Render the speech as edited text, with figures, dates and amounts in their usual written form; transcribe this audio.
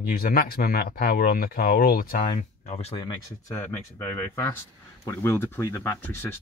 Use the maximum amount of power on the car all the time. Obviously it makes it very, very fast, but it will deplete the battery system.